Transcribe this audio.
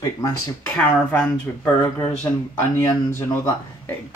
Big massive caravans with burgers and onions and all that. It